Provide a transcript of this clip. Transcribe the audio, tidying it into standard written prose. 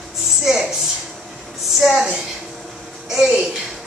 6, 7, 8.